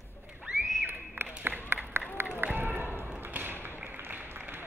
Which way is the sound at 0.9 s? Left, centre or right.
Right.